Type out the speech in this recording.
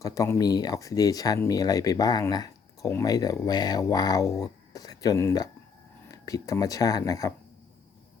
ก็ต้องมีออกซิเดชันมีอะไรไปบ้างนะ คงไม่แต่แวววาวจนแบบ ผิดธรรมชาตินะครับ